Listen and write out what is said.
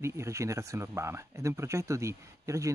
Di rigenerazione urbana ed è un progetto di rigenerazione.